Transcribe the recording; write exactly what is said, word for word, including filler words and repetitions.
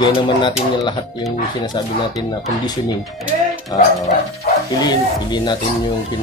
Naman natin yung lahat yung sinasabi natin na conditioning. Uh, piliin, piliin natin yung.